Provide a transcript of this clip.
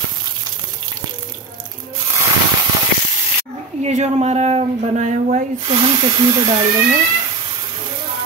ये जो हमारा बनाया हुआ है इसको हम चटनी पे डाल देंगे।